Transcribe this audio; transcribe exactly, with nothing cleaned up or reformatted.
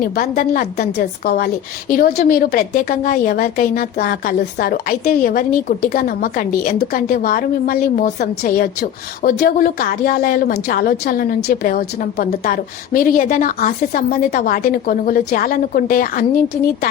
నిబంధనలు అర్థం చేసుకోవాలి. ఈరోజు మీరు ప్రత్యేకంగా ఎవరికైనా త- కలుస్తారు. అయితే ఎవరిని గుడ్డిగా నమ్మకండి, ఎందుకంటే వారు మిమ్మల్ని మోసం చేయొచ్చు. ఉద్యోగులు కార్యాలయాలు మంచి ఆలోచనల నుంచి ప్రయోజనం పొందుతారు. మీరు ఏదైనా ఆస్తి సంబంధిత వాటిని కొనుగోలు చేయాలనుకుంటే అన్నింటినీ.